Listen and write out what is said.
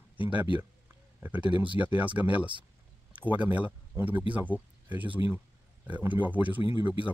em Indaiabira. Pretendemos ir até as Gamelas, ou a Gamela, onde o meu bisavô é jesuíno, onde o meu avô jesuíno e o meu bisavô.